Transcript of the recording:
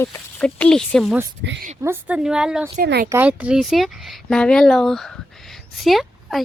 કેટલી છે મસ્ત મસ્ત વેલો છે ને, કાયત્રી છે ના વેલો છે.